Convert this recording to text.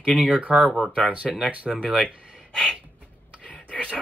Getting your car worked on, sitting next to them, be like, hey, there's a